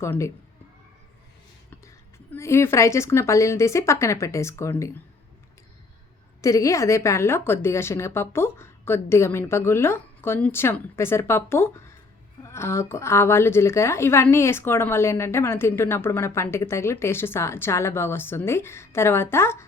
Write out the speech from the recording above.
ఇవి ఫ్రై చేసుకున్న పల్లీలను తీసి పక్కన పెట్టేసుకోండి. తిరిగి అదే ప్యాన్లో కొద్దిగా శనగపప్పు, కొద్దిగా మినపగుళ్ళు, కొంచెం పెసరపప్పు, ఆవాలు, జీలకర్ర ఇవన్నీ వేసుకోవడం వల్ల ఏంటంటే మనం తింటున్నప్పుడు మన పంటికి తగిలి టేస్ట్ చాలా బాగా వస్తుంది. తర్వాత.